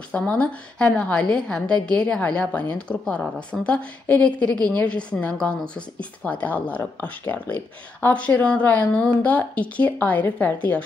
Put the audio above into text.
Zamanı həm əhali, həm də qeyri-əhali abonent qrupları arasında elektrik enerjisindən qanunsuz istifadə halları aşkarlayıb. Abşeron rayonunda iki ayrı fərdi.